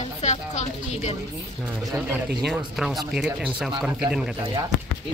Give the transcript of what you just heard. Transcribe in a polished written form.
Self confidence. Nah, itu artinya strong spirit and self confident katanya.